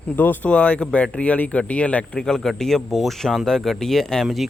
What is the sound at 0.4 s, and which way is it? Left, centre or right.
Speech, left.